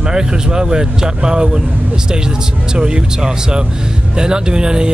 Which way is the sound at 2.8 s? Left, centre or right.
Right.